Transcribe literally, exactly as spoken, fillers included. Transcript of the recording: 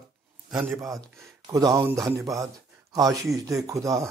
धन्यवाद खुदावंद, धन्यवाद। आशीष दे खुदा।